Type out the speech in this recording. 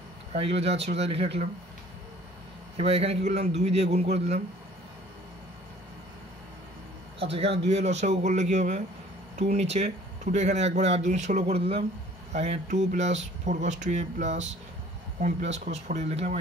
আর এগুলো যা ছিল তাই লিখে রাখলাম। এবার এখানে কী করলাম? দুই দিয়ে গুণ করে দিলাম। আচ্ছা, এখানে দুইয়ে লসাগু করলে কী হবে? টু নিচে, টুটা এখানে একবারে আট দুই 16 করে দিলাম। আর এখানে two plus four cos two A plus one plus cos four A লিখলাম।